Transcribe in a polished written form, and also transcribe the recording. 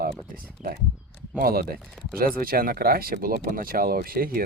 Розслабитись. Дай. Молодець. Вже, звичайно, краще, було поначалу взагалі гірше.